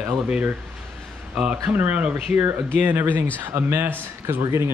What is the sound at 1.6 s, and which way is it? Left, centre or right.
Speech, right.